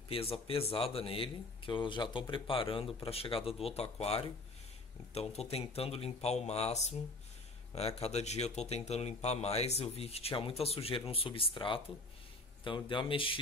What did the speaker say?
Limpeza pesada nele, que eu já estou preparando para a chegada do outro aquário. Então estou tentando limpar o máximo, né? Cada dia eu estou tentando limpar mais. Eu vi que tinha muita sujeira no substrato, então eu dei uma mexida.